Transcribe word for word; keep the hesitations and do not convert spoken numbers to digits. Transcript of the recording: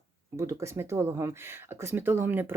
Буду косметологом. А косметологом не.